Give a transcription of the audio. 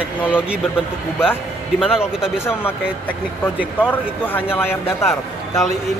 Teknologi berbentuk kubah, di mana kalau kita biasa memakai teknik proyektor itu hanya layar datar. Kali ini